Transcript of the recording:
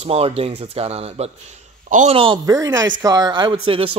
Smaller dings it's got on it. But all in all, very nice car. I would say this